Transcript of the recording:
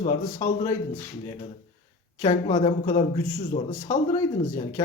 Vardı, saldıraydınız şimdiye kadar. Kang madem bu kadar güçsüzdü orada, saldıraydınız yani.